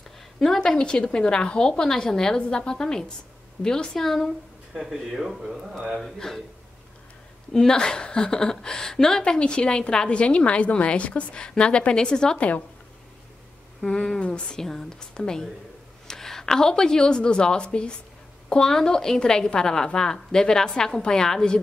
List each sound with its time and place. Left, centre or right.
0.4 s a woman's voice: centre
4.7 s speech: centre
6.1 s a woman's voice: centre
7.5 s a woman's voice: centre
12.4 s speech: left
13.8 s a woman's voice: centre
14.6 s a woman's voice: centre